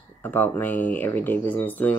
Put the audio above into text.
about my everyday business, doing.